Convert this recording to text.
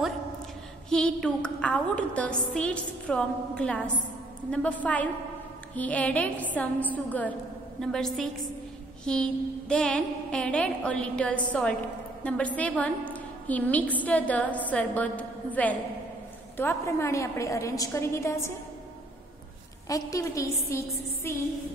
He took out the seeds from glass. Number 5, he added some sugar. Number 6, he then added a little salt. Number 7, he mixed the sharbat well. તો આ પ્રમાણે આપણે arrange કરી દીધા છે. Activity 6C.